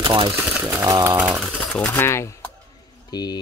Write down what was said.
Còi số 2 thì.